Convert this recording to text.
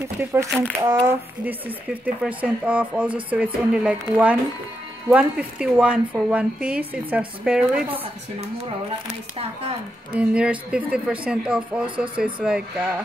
50% off. This is 50% off also, so it's only like 151 for one piece. It's a spare ribs. Kasi namura, wala ka na istakan. And there's 50% off also, so it's like